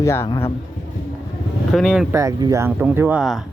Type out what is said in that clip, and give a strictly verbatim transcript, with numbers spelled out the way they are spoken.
อย่างนะครับ เครื่องนี้มันแปลกอยู่อย่างตรงที่ว่า